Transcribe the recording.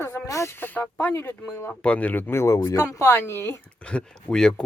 Землячка, так, пані Людмила. Пані Людмила, З компанією. У яку.